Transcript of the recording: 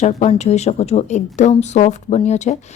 પણ જોઈ શકો છો, એકદમ સોફ્ટ બન્યો છે.